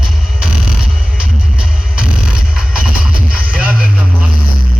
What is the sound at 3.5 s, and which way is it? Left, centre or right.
Music, centre.